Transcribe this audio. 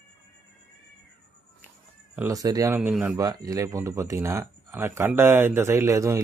நல்ல சரியான மீன் நண்பா ஜிலேபி வந்து பார்த்திங்கன்னா. ஆனால் கண்ட இந்த சைடில் எதுவும்.